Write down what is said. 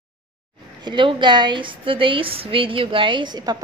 Hello guys! Today's video guys,